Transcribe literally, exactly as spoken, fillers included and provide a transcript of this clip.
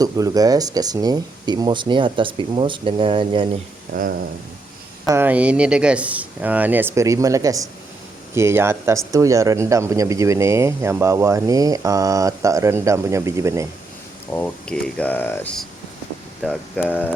Tutup dulu guys kat sini. Peat moss ni, atas peat moss dengan yang ni. Ha. Ha, ini dia guys. Ha, ni eksperimen lah guys. Okey, yang atas tu yang rendam punya biji benih, yang bawah ni uh, tak rendam punya biji benih. Okey guys. Kita akan